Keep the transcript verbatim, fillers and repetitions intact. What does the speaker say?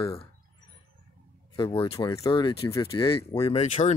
February twenty-third, eighteen fifty-eight, William H. Herndon.